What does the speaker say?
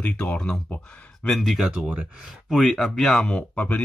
Ritorna un po' vendicatore. Poi abbiamo Paperino.